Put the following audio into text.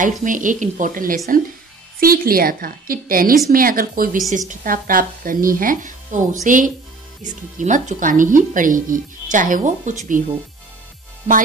Life में एक important lesson सीख लिया था कि टेनिस में अगर कोई विशिष्टता प्राप्त करनी है तो उसे इसकी कीमत चुकानी ही पड़ेगी, चाहे वो कुछ भी हो।